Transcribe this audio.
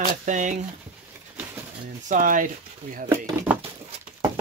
Of thing. And inside we have a